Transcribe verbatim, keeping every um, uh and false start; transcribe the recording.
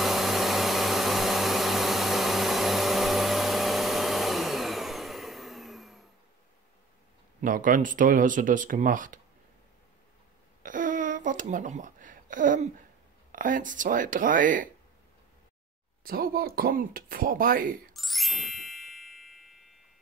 Na, ganz toll hast du das gemacht. Äh, warte mal nochmal. Ähm, eins, zwei, drei. Zauber kommt vorbei.